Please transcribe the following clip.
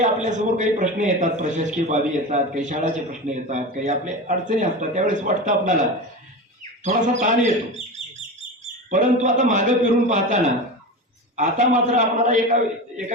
आपल्यासमोर काही प्रश्न येतात, प्रशासकीय बाबी येतात, काही शाळाचे प्रश्न येतात, काही आपले अडचणी असतात, त्यावेळेस वाटतं आपल्याला थोडासा ताण येतो. परंतु आता मागं फिरून पाहताना आता मात्र आपल्याला एका एका.